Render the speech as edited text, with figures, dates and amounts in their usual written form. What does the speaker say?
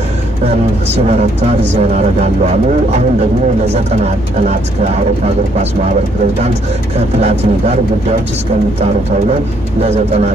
ሲበረታ resign አደርጋለሁ አሉ። አሁን ደግሞ ለ90 ቀናት ከአውሮፓ እግር ኳስ ማህበር ፕሬዚዳንት ከፕላቲኒ ጋር ጉዳዮች እስከሚጣሩ ተብለው ለ90